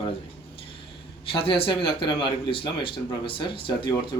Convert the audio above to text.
করা যায়। সাথে আছে আমি doctor Ariful Islam, assistant professor, জাতীয় অর্থ।